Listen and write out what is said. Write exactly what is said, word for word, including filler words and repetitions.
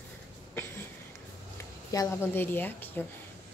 E a lavanderia é aqui, ó.